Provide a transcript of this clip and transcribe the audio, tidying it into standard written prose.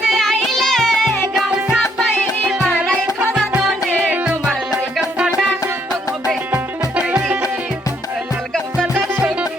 আইলে গামছা পাইবা রাইখো যতনে, তোমার লাল গামছাটা হবে তোমার লাল গামছাটা।